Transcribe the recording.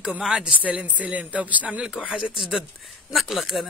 ما عادش سلام سلام، تو باش نعمل لكم حاجات جدد. نقلق أنا.